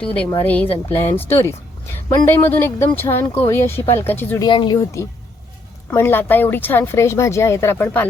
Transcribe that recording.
To Demare's Unplanned Stories. मंडईमधून एकदम छान कोवळी अशी पालकाची जुडी आणली होती. म्हणलं आता एवढी छान फ्रेश भाजी आहे तर आपण पालक.